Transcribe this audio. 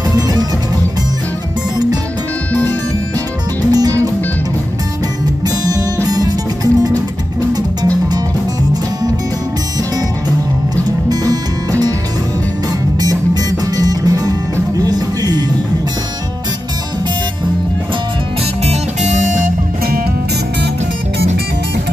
Yes, indeed.